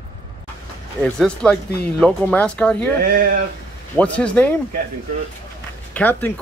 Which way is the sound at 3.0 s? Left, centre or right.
Right.